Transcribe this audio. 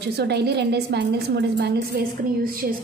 So daily 2 bangles 3 bangles వేసుకుని use చేసుకో.